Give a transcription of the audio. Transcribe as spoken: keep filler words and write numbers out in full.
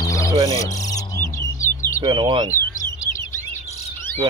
twenty, twenty-one,